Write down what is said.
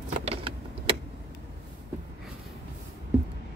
(no speech)